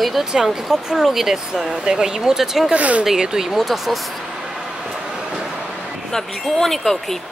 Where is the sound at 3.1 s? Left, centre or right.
Centre.